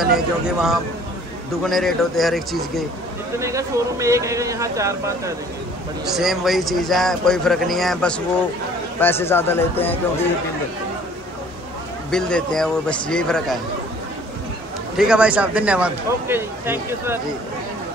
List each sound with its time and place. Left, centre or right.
0.0 s a man's voice: centre
12.1 s a man's voice: centre
15.0 s a man's voice: centre